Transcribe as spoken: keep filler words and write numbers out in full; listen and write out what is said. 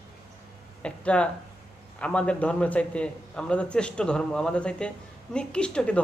একটা আমাদের ধর্মের চাইতে, আমরা যে শ্রেষ্ঠ ধর্ম, আমাদের চাইতে নিকৃষ্ট একটি।